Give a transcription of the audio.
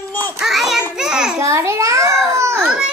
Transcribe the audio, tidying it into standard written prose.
I have this. I got it out.